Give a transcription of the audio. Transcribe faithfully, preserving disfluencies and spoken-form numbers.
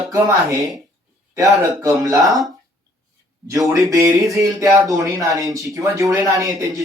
रक्कम आहे त्या रक्कमला जेवढी बेरीज येईल त्या दोन्ही नाण्यांची किंवा जेवढे नाणे आहेत त्यांची.